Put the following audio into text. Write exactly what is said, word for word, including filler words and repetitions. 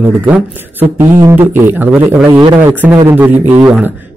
കൊടുക്കുക. So P into A, അതുപോലെ ഇവിടെ എയുടെ എക്സിന്റെ വാല്യൂ എന്തായിരിക്കും? എ ആണ്.